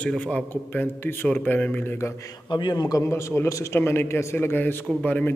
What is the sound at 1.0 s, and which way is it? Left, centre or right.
Speech, left.